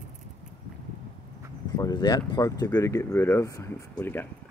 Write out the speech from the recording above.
Part of that park they're going to get rid of. What do you got?